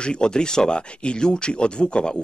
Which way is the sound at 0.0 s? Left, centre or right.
Left.